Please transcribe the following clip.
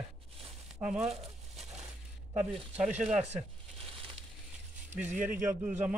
Ama tabii çalışacaksın. Biz yeri geldiği zaman.